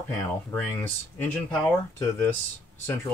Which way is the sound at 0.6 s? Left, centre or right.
Centre.